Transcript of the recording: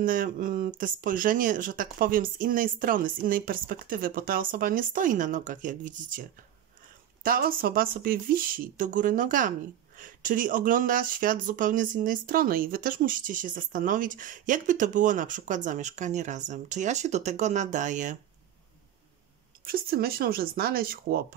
te spojrzenie, że tak powiem, z innej strony, z innej perspektywy, bo ta osoba nie stoi na nogach, jak widzicie. Ta osoba sobie wisi do góry nogami, czyli ogląda świat zupełnie z innej strony i wy też musicie się zastanowić, jakby to było na przykład zamieszkanie razem. Czy ja się do tego nadaję? Wszyscy myślą, że znaleźć chłopa.